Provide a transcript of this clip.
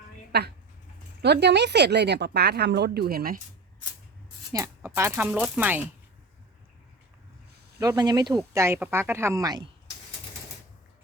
ไป รถยังไม่เสร็จเลยเนี่ยป๊าป๊าทำรถอยู่เห็นไหม เนี่ยป๊าป๊าทำรถใหม่ รถมันยังไม่ถูกใจป๊าป๊าก็ทำใหม่